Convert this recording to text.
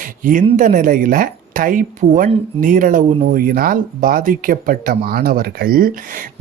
இந்த நிலையில் டைப் 1 நீரிழிவு நோயினால் பாதிக்கப்பட்ட மாணவர்கள்.